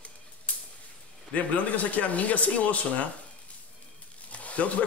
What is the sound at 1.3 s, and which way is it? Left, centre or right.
Speech, left.